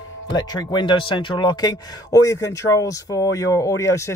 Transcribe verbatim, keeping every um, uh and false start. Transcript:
Electric window central locking, all your controls for your audio system.